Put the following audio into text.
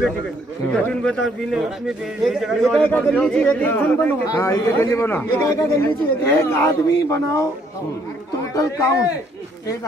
एका एका गल्लीची एक एक जण बनवा. हा, एक एक गल्ली बनवा. एका एका गल्लीची एक. एक आदमी बनाओ, टोटल काउंट एक.